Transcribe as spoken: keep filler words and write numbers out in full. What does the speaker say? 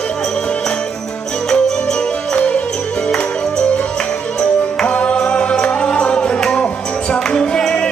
Άντε κόψα.